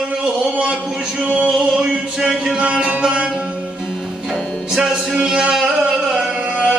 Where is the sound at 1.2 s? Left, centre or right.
Right.